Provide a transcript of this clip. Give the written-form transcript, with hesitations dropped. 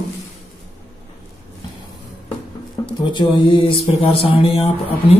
तो बच्चों ये इस प्रकार सारणी आप अपनी।